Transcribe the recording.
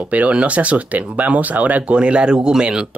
Pero no se asusten, vamos ahora con el argumento.